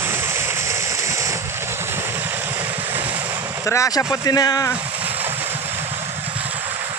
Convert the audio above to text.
तर अशा पद्धतीनं.